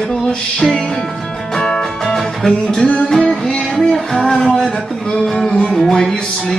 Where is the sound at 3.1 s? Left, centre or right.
Centre.